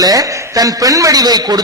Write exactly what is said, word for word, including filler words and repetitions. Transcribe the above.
தன் பெண் வடிவை கொடுத்து.